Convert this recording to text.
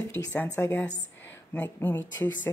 50 cents, I guess. Like maybe 2.60.